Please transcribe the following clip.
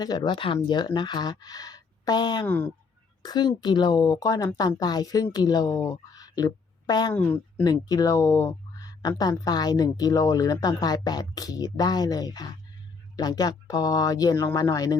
ถ้าเกิดว่าทำเยอะนะคะ แป้ง ครึ่งกิโลก็น้ำตาลทรายครึ่งกิโล หรือแป้ง1กิโล น้ำตาลทราย1กิโลหรือน้ำตาลทราย8ขีดได้เลยค่ะ หลังจากพอเย็นลงมาหน่อยนึง